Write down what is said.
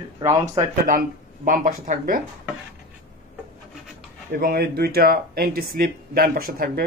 Round সাইডটা বাম পাশে থাকবে এবং এই দুইটা অ্যান্টি স্লিপ ডান পাশে থাকবে।